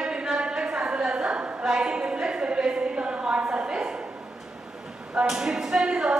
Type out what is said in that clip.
Pinna reflex as well as the righting reflex by placing it on a hard surface. Grip strength is also.